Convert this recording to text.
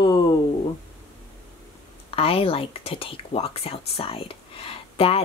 I like to take walks outside. That